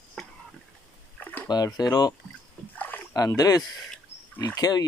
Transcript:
Parcero Andrés y Kevin.